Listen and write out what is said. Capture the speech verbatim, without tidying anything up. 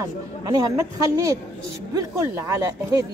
معناها ما تخليتش بالكل على هذه.